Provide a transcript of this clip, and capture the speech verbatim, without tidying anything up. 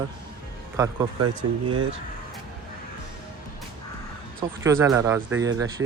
Parkovka üçün yer. Çox gözəl ərazidə yerləşir.